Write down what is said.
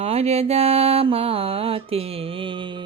Sharada Mate.